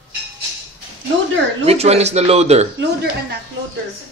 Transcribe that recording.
Loader, loader. Which one is the loader? Loader, anak, loader.